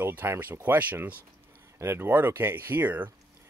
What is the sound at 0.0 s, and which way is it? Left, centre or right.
Speech, right.